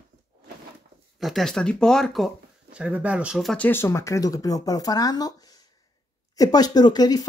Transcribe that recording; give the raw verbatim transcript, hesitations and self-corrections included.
La testa di porco, sarebbe bello se lo facessero, ma credo che prima o poi lo faranno. E poi spero che rifacciano.